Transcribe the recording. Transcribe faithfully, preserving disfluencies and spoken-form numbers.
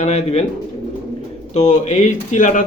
জানিয়ে দিবেন। তো এই চিলাটা।